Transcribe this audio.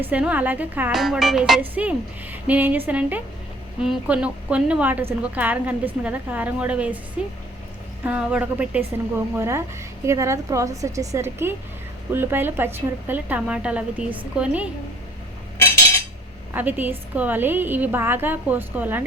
వేసాను. అలాగే కారం కూడా వేసేసి నేను ఏం చేశానంటే కొన్ని కొన్ని వాటర్ వేసాను. కారం కనిపిస్తుంది కదా, కారం కూడా వేసేసి ఉడకబెట్టేసాను గోంగూర. ఇక తర్వాత ప్రాసెస్ వచ్చేసరికి ఉల్లిపాయలు, పచ్చిమిరపకాయలు, టమాటాలు అవి తీసుకోవాలి. ఇవి బాగా కోసుకోవాలి. అంటే.